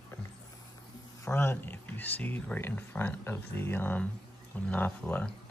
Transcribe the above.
In front, if you see right in front of the Limnophila,